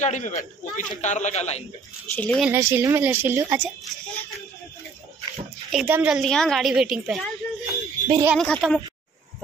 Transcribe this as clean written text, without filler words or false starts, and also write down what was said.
गाड़ी में बैठ, वो पीछे कार लगा लाइन पे। शिल्लू मिला, शिल्लू मिला, शिल्लू। अच्छा एकदम जल्दी, हाँ गाड़ी वेटिंग पे। बिरयानी खत्म हो।